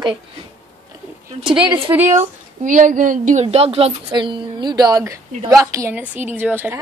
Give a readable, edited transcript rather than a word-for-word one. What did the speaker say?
Okay. Today, this video, we are gonna do a dog vlog with our new dog, Rocky, and it's eating Zero's head.